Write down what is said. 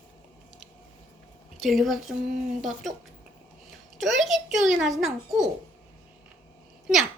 젤리보다 좀 더 쫄깃쫄깃하진 않고 그냥.